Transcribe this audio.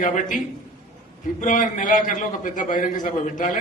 కాబట్టి ఫిబ్రవరి నెలాఖరులో ఒక పెద్ద బహిరంగ సభ పెట్టాలి.